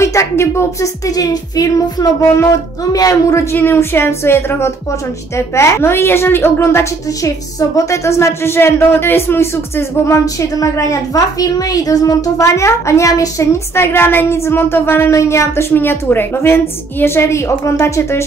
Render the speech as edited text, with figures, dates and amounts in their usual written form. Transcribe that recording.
I tak nie było przez tydzień filmów, no bo no miałem urodziny, musiałem sobie trochę odpocząć itp. No i jeżeli oglądacie to dzisiaj w sobotę, to znaczy, że no to jest mój sukces, bo mam dzisiaj do nagrania dwa filmy i do zmontowania, a nie mam jeszcze nic nagrane, nic zmontowane, no i nie mam też miniaturek. No więc jeżeli oglądacie to jeszcze